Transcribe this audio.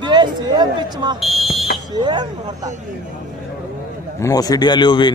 Same pitch ಮಾ, same. No CDL you win.